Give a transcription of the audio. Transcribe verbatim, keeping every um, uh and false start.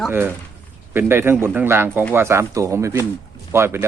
เออ เป็นได้ทั้งบนทั้งล่างของว่าสามตัวของแม่พินปล่อยไปแล้ว